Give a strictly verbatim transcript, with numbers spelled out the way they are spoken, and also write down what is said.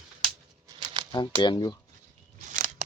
ทางเปลี่ยนอยู่